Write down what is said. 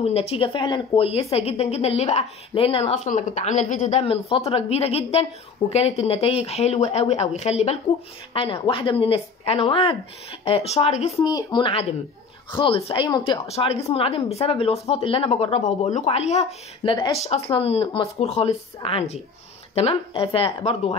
والنتيجة فعلا كويسة جدا جدا. ليه بقى؟ لأن أنا أصلا كنت عامله الفيديو ده من فترة كبيرة جدا وكانت النتائج حلوة قوي قوي. خلي بالكم أنا واحدة من الناس، أنا وعد شعر جسمي منعدم خالص في اي منطقة، شعر جسمي منعدم بسبب الوصفات اللي أنا بجربها وبقول لكم عليها، ما بقاش أصلا مذكور خالص عندي. تمام. فبرضو.